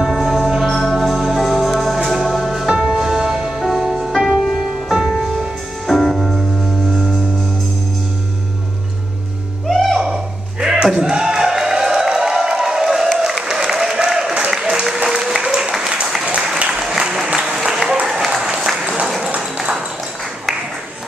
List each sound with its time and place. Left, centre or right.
0.0 s music: centre
2.7 s music: right
5.9 s music: centre
9.7 s music: centre
9.9 s a sound: centre
13.2 s applause: centre
16.5 s applause: right
17.1 s applause: centre
19.0 s a sound: centre
19.5 s a sound: centre